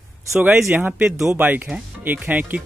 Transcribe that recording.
So guys यहाँ पे दो बाइक हैं, एक है किक।